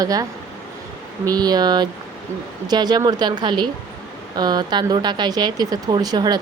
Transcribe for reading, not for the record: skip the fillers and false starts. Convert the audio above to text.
बघा, मी ज्या ज्या मूर्त्यांखाली तांदूळ टाकायचे आहे तिथं थोडीशी हळद.